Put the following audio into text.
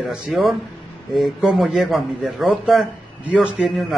Cómo llego a mi derrota, Dios tiene una